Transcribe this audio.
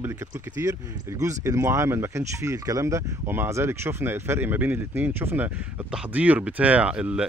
للكتكوت كتير. الجزء المعامل ما كانش فيه الكلام ده، ومع ذلك شفنا الفرق ما بين الاثنين. شفنا التحضير بتاع.